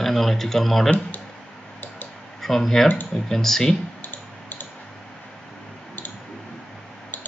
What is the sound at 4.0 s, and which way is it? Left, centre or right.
Clicking, left.